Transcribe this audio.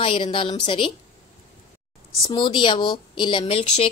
இருந்தாலும் சரி, ஸ்மூதியாவோ இல்லை மில்க் ஷேக்.